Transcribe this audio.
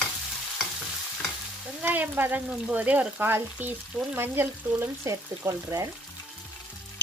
வெங்காயம் வதங்கும் போதே ஒரு 1/4 டீஸ்பூன் மஞ்சள் தூளும் சேர்த்துக்கொள்கிறேன்.